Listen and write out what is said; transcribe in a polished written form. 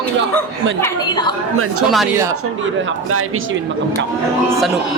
เหมือน แค่นี้เหรอ เหมือนโชค ประมาณนี้แหละครับ โชคดีด้วยครับ ได้พี่ชีวินมากำกับ สนุก